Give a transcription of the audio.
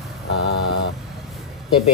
TP.